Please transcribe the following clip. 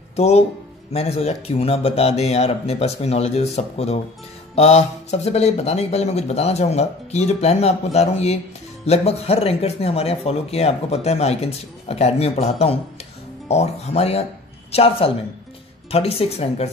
तो मैंने सोचा क्यों ना बता दें यार, अपने पास कोई नॉलेज है तो सबको दो। सबसे पहले ये बताने के पहले मैं कुछ बताना चाहूँगा कि ये जो प्लान मैं आपको बता रहा हूँ ये लगभग हर रैंकर्स ने हमारे यहाँ फॉलो किया है। आपको पता है मैं आइकन अकेडमी में पढ़ाता हूँ और हमारे यहाँ 4 साल में 36 रैंकर्स।